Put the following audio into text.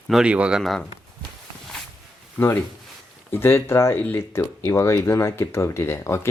ನೋಡಿ, ಇವಾಗ ನಾನು ನೋಡಿ ಇದೇ ಥರ ಇಲ್ಲಿತ್ತು, ಇವಾಗ ಇದನ್ನು ಕಿತ್ತೋಗ್ಬಿಟ್ಟಿದೆ. ಓಕೆ.